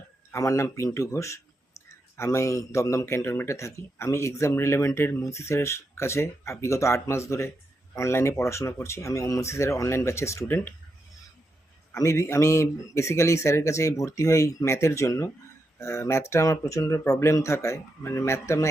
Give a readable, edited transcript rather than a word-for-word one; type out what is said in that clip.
আমার নাম পিন্টু ঘোষ, আমি দমদম ক্যান্টনমেন্টে থাকি। আমি এক্সাম রিলেভেন্টের মুন্সি স্যারের কাছে বিগত 8 মাস ধরে অনলাইনে পড়াশোনা করছি। আমি মুন্সি স্যারের অনলাইন ব্যাচের স্টুডেন্ট। আমি বেসিক্যালি স্যারের কাছে ভর্তি হই ম্যাথের জন্য। ম্যাথটা আমার প্রচণ্ড প্রবলেম থাকায়, মানে ম্যাথটা আমার।